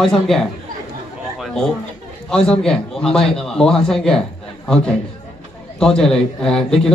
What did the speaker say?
開心嘅，冇。開心嘅，唔係冇嚇親嘅。OK，多謝你。你見到。